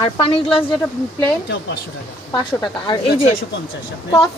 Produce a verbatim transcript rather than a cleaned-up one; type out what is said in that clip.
আর পানির গ্লাস যেটা প্লেন? এটাও পাঁচশো টাকা। পাঁচশো টাকা। আর এই যে ছয়শো পঞ্চাশ। কফি।